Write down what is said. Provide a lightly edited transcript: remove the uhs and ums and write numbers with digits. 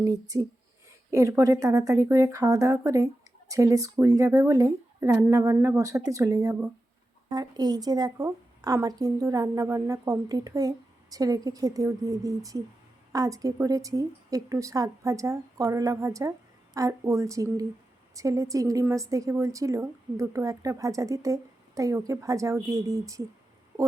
নিচ্ছি। এরপরে তাড়াতাড়ি করে খাওয়া দাওয়া করে ছেলে স্কুল যাবে বলে রান্না বান্না বসাতে চলে যাব। আর এই যে দেখো, আমার কিন্তু রান্না বান্না কমপ্লিট হয়ে ছেলেকে খেতেও দিয়ে দিয়েছি। আজকে করেছি একটু শাক ভাজা, করলা ভাজা আর ওল চিংড়ি। ছেলে চিংড়ি মাছ দেখে বলছিল দুটো একটা ভাজা দিতে, তাই ওকে ভাজাও দিয়ে দিয়েছি। ও।